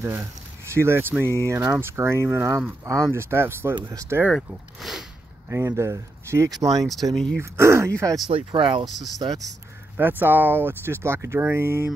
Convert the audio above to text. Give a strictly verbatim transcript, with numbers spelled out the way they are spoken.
Uh, she lets me in. I'm screaming. I'm I'm just absolutely hysterical. And uh, she explains to me, you've you've had sleep paralysis. That's that's all. It's just like a dream.